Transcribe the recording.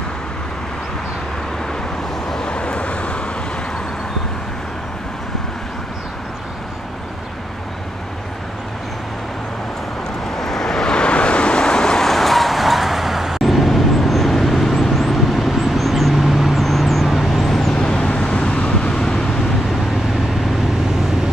(no speech)